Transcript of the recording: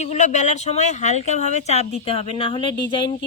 এগুলো বেলার সময় হালকাভাবে চাপ দিতে হবে, না হলে ডিজাইন।